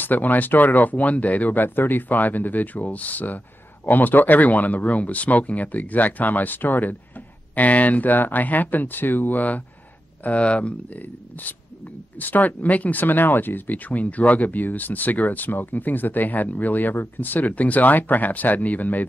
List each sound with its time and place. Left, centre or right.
0.0 s speech: left
10.2 s speech: left